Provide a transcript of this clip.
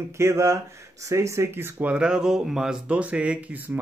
Queda 6x cuadrado más 12x.